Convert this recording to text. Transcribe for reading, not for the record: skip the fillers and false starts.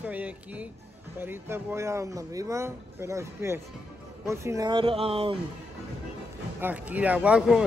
Estoy aquí, ahorita voy a arriba, pero después cocinar aquí abajo.